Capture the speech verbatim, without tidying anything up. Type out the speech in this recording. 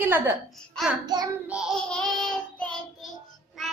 ಅದ. ಗೊಂಬೆ ಹೇಳ್ತೈತಿ.